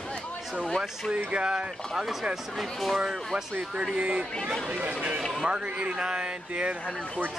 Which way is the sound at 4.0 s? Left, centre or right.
Right.